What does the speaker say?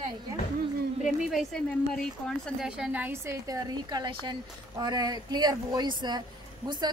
है क्या? ब्रह्मी वैसे memory, concentration, eyesight, recollection और क्लियर वॉइस, गुस्सा।